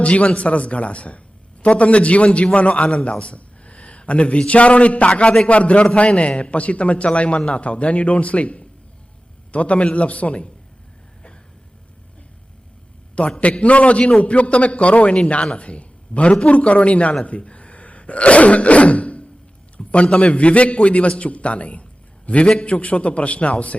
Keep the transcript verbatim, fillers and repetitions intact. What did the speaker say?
જીવન સરસ ઘડાશે, તો તમને જીવન જીવવાનો આનંદ આવશે. અને વિચારોની તાકાત એકવાર દ્રઢ થાય ને પછી તમે ચલાયમાન ના થાવ. Then you don't sleep. તો તમે લપસો નહીં. તો આ ટેકનોલોજીનો ઉપયોગ તમે કરો એની ના નથી, ભરપૂર કરો એની ના નથી, પણ તમે વિવેક કોઈ દિવસ ચૂકતા નહીં. વિવેક ચૂકશો તો પ્રશ્ન આવશે.